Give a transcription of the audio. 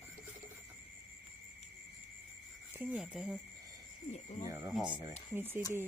คือเงียบเลยฮะ เงียบแล้วห้องใช่ไหม มีซีดี